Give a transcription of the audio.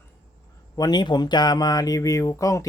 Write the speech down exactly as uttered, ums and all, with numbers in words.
วันนี้ผมจะมารีวิวกล้อง